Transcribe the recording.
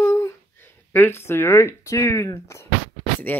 It's the 18th. Is it the